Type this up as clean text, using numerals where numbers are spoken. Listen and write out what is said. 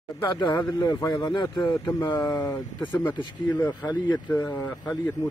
بعد هذه الفيضانات تسمى تشكيل خلية.